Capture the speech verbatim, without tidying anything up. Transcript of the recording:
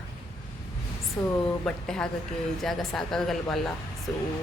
So ಬಟ್ಟೆ ಹಾಕೋಕ್ಕೆ ಜಾಗ ಸಾಕಾಗಲ್ವಲ್ಲ. ಸೊ.